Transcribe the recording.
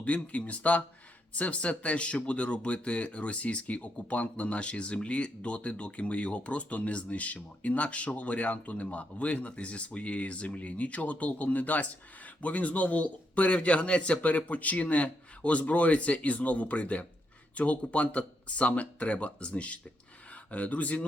Будинки, міста. Це все те, що буде робити російський окупант на нашій землі доти, доки ми його просто не знищимо. Інакшого варіанту нема. Вигнати зі своєї землі нічого толком не дасть, бо він знову перевдягнеться, перепочине, озброїться і знову прийде. Цього окупанта саме треба знищити. Друзі, ну.